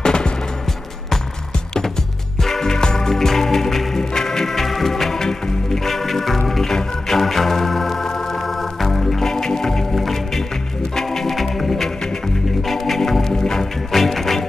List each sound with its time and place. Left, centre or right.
0.0 s music: left
2.4 s music: centre
12.6 s organ: centre
13.3 s music: centre
13.9 s music: centre